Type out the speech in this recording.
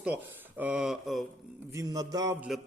Він надав для.